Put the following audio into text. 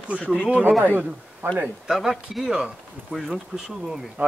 Com o chorume. Olha aí. Olha aí. Tava aqui, ó. Eu pus junto com o chorume.